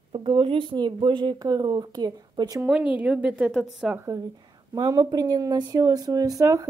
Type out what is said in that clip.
Поговорю с ней, божьей коровки, почему они любят этот сахар. Мама приносила свой сахар.